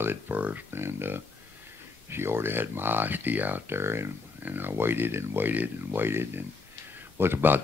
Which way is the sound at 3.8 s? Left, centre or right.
Right.